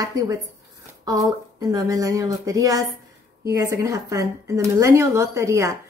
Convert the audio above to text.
Exactly what's all in the Millennial Loterias. You guys are gonna have fun in the Millennial Loteria.